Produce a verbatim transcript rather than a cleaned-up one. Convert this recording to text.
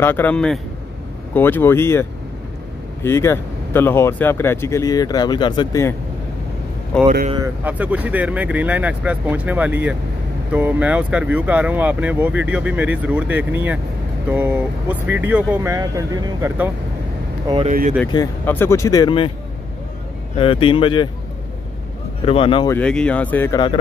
काराकोरम में कोच वही है, ठीक है। तो लाहौर से आप कराची के लिए ट्रैवल कर सकते हैं। और अब से कुछ ही देर में green line express पहुंचने वाली है, तो मैं उसका रिव्यू कर रहा हूँ। आपने वो वीडियो भी मेरी ज़रूर देखनी है, तो उस वीडियो को मैं कंटिन्यू करता हूँ। और ये देखें, अब से कुछ ही देर में तीन बजे रवाना हो जाएगी यहाँ से काराकोरम।